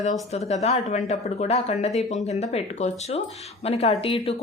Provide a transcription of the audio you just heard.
వస్తుంది కదా, అటువంటప్పుడు కూడా అఖండ దీపం కింద పెట్టుకోవచ్చు. మనకి అటు ఇటు.